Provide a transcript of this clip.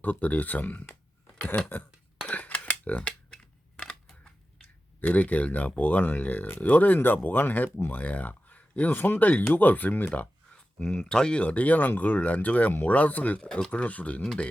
터뜨리섬. 이렇게 이제 보관을 해. 요래 이제 보관을 해보면 뭐야. 이건 손댈 이유가 없습니다. 자기 어디에는 그걸 안 적어야 몰라서 그럴 수도 있는데.